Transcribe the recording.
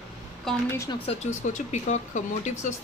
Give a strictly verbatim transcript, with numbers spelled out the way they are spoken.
Combination ఒకసారి చూసుకోవచ్చు. Peacock motifs వస్తాయి.